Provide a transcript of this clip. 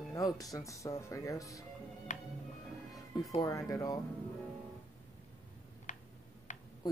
Notes and stuff, I guess. Before I end it all.